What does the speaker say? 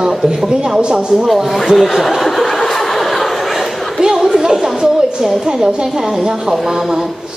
我跟你讲，我小时候啊，这个讲。没有，我只是要讲说，我以前看起来，我现在看起来很像好妈妈。